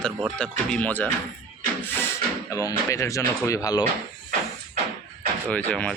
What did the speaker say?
তার ভর্তা খুবই মজা এবং পেটের জন্য খুবই ভালো। তো ওই যে আমার।